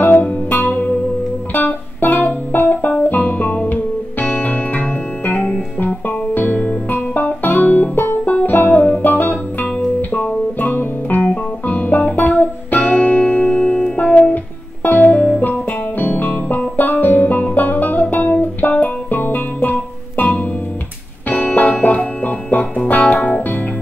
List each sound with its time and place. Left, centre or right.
0.0 s music: left
2.2 s guitar: left
8.3 s music: left
8.5 s music: left
14.3 s music: left
21.3 s music: left